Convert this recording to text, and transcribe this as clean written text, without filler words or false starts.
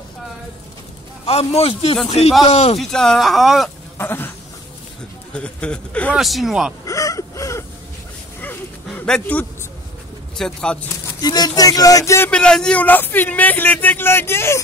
Ah, mange des Je ne sais frites. Pas si c'est un arabe ou un chinois. Mais toute cette pratique. Il est déglingué, Mélanie, on l'a filmé, il est déglingué.